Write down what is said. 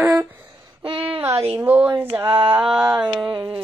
Mari monza.